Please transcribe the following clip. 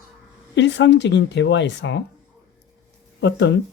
일상적인 대화에서 어떤